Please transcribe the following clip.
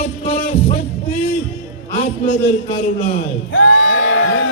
করার শক্তি আপনাদের কারো নাই।